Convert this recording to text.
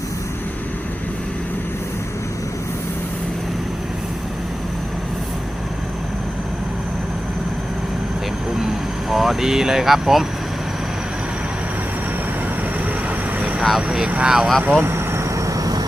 เต็มอุ้มพอดีเลยครับผม เทข้าวเทข้าวครับผม